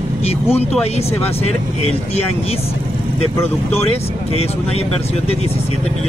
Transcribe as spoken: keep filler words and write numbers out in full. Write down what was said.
Y junto ahí se va a hacer el tianguis de productores, que es una inversión de diecisiete millones.